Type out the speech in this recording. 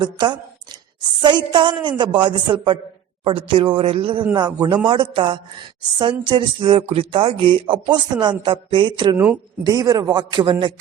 ಸೈತಾನನಿಂದ ಬಾಧಿಸಲ್ಪಡುತ್ತಿರುವವರೆಲ್ಲರನ್ನ ಗುಣಮಾಡುತ್ತಾ ಸಂಚರಿಸುವುದರ ಕುರಿತಾಗಿ ಅಪೊಸ್ತಲನಾದಂಥ ಪೇತ್ರನು ದೇವರ ವಾಕ್ಯವನ್ನ.